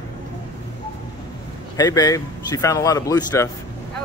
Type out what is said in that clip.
Hey babe, she found a lot of blue stuff.